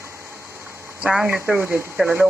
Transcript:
चांगले तळू द्यायचे त्याला.